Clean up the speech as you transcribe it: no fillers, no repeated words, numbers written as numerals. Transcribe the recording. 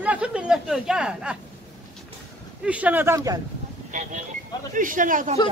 Millətin millət deyil, gəl. Hə. Üç dənə adam gəlir. Üç dənə adam gəlir.